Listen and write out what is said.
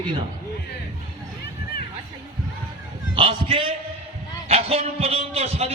কিনা? আজকে এখন পর্যন্ত স্বাধীন।